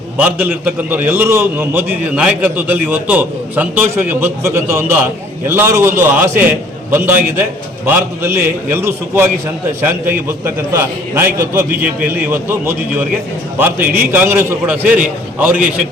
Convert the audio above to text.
ಭಾರತದಲ್ಲಿರ್ತಕ್ಕಂಥವ್ರು ಎಲ್ಲರೂ ಮೋದಿ ನಾಯಕತ್ವದಲ್ಲಿ ಇವತ್ತು ಸಂತೋಷವಾಗಿ ಬದುಕಬೇಕಂತ ಒಂದು ಎಲ್ಲರೂ ಒಂದು ಆಸೆ ಬಂದಾಗಿದೆ. ಭಾರತದಲ್ಲಿ ಎಲ್ಲರೂ ಸುಖವಾಗಿ ಶಾಂತಿಯಾಗಿ ಬದುಕ್ತಕ್ಕಂಥ ನಾಯಕತ್ವ ಬಿಜೆಪಿಯಲ್ಲಿ ಇವತ್ತು ಮೋದಿಜಿಯವರಿಗೆ ಭಾರತ ಇಡೀ ಕಾಂಗ್ರೆಸ್ ಕೂಡ ಸೇರಿ ಅವರಿಗೆ ಶಕ್ತಿ.